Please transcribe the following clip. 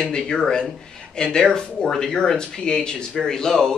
In the urine, and therefore the urine's pH is very low.